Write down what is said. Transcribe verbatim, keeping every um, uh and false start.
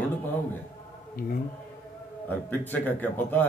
ढूंढ पाओगे? नहीं। और पीछे का क्या पता।